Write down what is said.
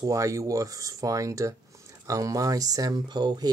Why you will find on my sample here.